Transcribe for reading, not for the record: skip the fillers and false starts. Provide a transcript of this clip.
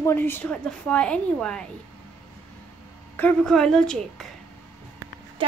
One who started the fight anyway. Cobra Kai logic.